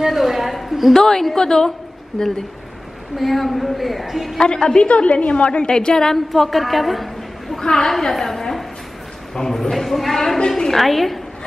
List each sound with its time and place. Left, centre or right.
0.0 s a sound: centre
0.9 s a woman's voice: centre
3.2 s a woman's voice: centre
4.4 s a woman's voice: left
4.8 s a woman's voice: left
6.1 s a woman's voice: centre